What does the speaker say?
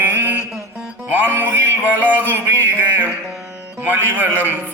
வான்முகில் வளாது பெய்க மலிவளம்.